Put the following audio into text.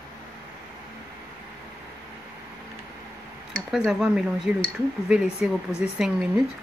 Après avoir mélangé le tout, vous pouvez laisser reposer 5 minutes.